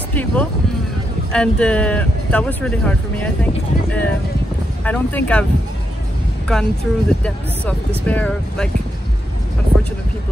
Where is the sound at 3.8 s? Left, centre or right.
Centre.